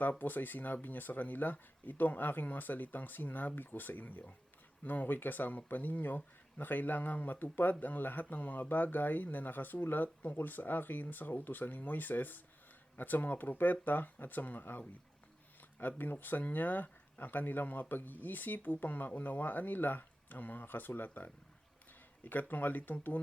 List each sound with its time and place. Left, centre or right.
0.2 s speech: left
15.8 s speech: left